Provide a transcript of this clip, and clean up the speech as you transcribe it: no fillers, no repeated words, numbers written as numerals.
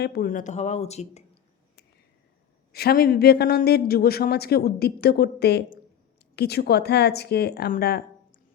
পরিণত হওয়া উচিত। স্বামী বিবেকানন্দের যুব সমাজকে উদ্দীপ্ত করতে কিছু কথা আজকে আমরা।